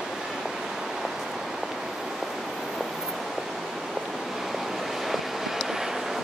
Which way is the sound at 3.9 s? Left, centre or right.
Centre.